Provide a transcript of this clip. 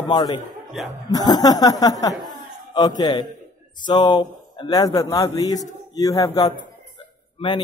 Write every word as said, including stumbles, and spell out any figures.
Marley. Yeah. Okay. So, and last but not least, you have got many.